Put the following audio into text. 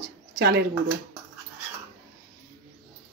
চালের গুঁড়ো।